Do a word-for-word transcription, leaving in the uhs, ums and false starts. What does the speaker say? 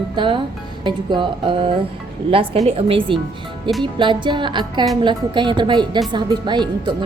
Dan juga uh, last kali amazing. Jadi pelajar akan melakukan yang terbaik dan sehabis baik untuk.